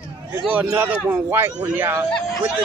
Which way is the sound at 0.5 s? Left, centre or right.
Right.